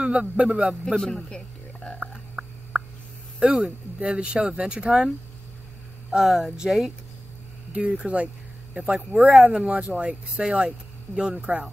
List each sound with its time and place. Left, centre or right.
0.0 s speech: centre
0.9 s speech: centre
3.3 s speech: centre
6.1 s speech: centre
6.5 s speech: centre
7.7 s speech: right
9.3 s speech: centre
9.6 s speech: right